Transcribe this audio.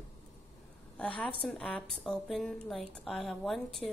I have some apps open, like I have 1, 2,